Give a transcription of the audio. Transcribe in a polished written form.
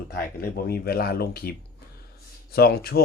สุดท้ายก็เลยบ่มีเวลาลงคลิป ซองโช